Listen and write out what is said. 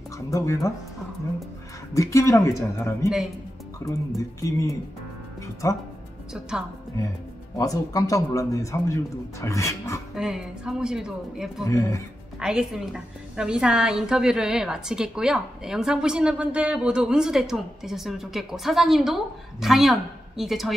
간다고 해나? 그냥 느낌이란 게 있잖아요, 사람이. 네. 그런 느낌이 좋다? 좋다. 예. 와서 깜짝 놀랐는데 사무실도 잘 돼 있고. 네, 사무실도 예쁘고. 예. 알겠습니다. 그럼 이상 인터뷰를 마치겠고요. 네, 영상 보시는 분들 모두 운수대통 되셨으면 좋겠고, 사장님도 당연 이제 저희.